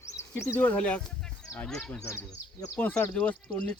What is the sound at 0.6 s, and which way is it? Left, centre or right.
Speech, centre.